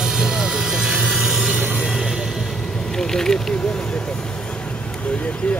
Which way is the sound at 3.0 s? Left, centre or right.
Centre.